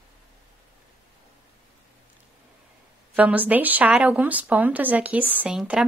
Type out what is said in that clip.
Vamos deixar alguns pontos aqui sem trabalhar.